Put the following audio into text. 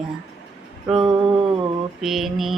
రూపిణి.